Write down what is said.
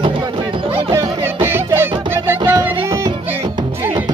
(no speech)